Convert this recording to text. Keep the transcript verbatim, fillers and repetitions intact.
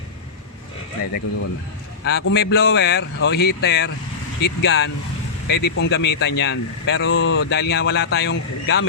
Ah, kung may blower o heater, heat gun, pwede pong gamitan yan. Pero dahil nga wala tayong gamit,